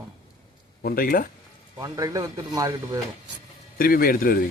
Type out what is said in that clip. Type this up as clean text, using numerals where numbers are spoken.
1.5 kilo? 1.5 kilo விற்றுட்டு market போயிடும். திருப்பி போய் எடுத்துகிட்டு வருவீங்க.